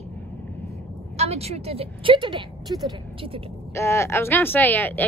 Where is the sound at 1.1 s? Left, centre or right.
Right.